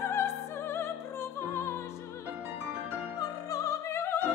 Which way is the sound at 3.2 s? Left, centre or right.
Left.